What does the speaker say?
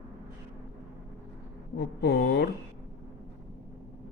উপর।